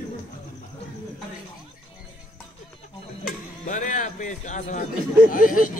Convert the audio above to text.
मरे पेश आसमान।